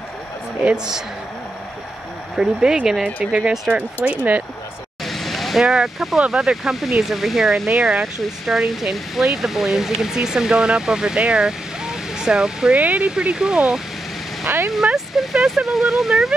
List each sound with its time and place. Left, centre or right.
2.3 s speech: centre
5.0 s vehicle: centre
6.2 s speech: centre
12.7 s speech: right
13.1 s speech: centre
14.4 s speech: right
15.1 s speech: centre